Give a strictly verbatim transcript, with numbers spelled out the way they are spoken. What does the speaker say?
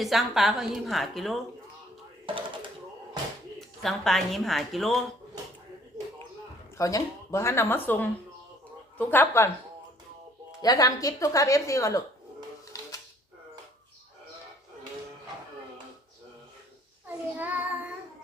สั่งปลาเขายี่สิบห้ากิโล สั่งปลายี่สิบห้ากิโล เขายังบ่ทันเอามาส่ง ทุกครับก่อน อย่าทำคลิปทุกครับ FC ก่อนลูก สวัสดีค่ะ